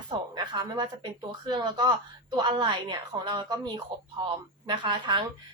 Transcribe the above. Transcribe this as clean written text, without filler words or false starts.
ส่งนะคะ ไม่ว่าจะเป็นตัวเครื่องแล้วก็ตัวอะไหล่เนี่ยของเราก็มีครบพร้อมนะคะ ทั้ง